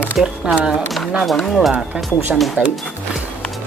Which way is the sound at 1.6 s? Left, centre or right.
Centre.